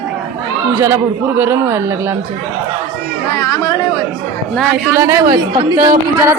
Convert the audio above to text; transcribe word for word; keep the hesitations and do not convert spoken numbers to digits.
पूजाला भरपूर गरम व्हायला लागलं आमच्या. नाही, आम्हाला नाही होत. नाही, तुला नाही होत, फक्त पूजाला.